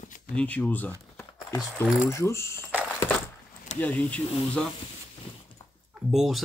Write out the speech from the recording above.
A gente usa estojos e a gente usa bolsa.